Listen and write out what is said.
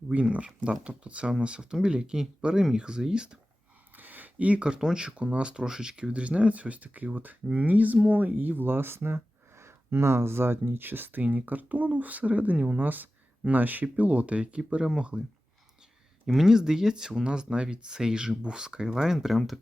Winner. Да, тобто це у нас автомобіль, який переміг заїзд. І картончик у нас трошечки відрізняється. Ось такий от Нізмо. І, власне, на задній частині картону всередині у нас наші пілоти, які перемогли. І мені здається, у нас навіть цей же був Skyline, прям.